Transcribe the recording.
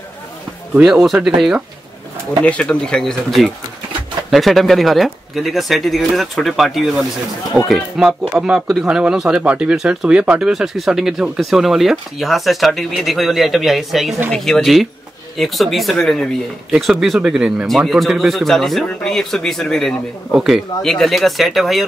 तो भैया और सेट दिखाइएगा। और नेक्स्ट आइटम दिखाएंगे सर। जी, नेक्स्ट आइटम क्या दिखा रहे हैं? गले का सेट ही दिखाएंगे सर, छोटे पार्टी वेयर वाले set sir. Okay, अब मैं आपको दिखाने वाला हूँ सारे party wear set. तो भैया party wear sets की स्टार्टिंग किससे होने वाली है? यहाँ से स्टार्टिंग भी है, देखो ये वाली आइटम यहाँ से आएगी सर, देखिए वाली। जी। 120 रुपए रेंज में भी है। 120 रुपए की रेंज में, 120 रुपीज के 40 रुपए पड़ेगी, 120 रुपए रेंज में। ओके। ये गले का सेट है भाई।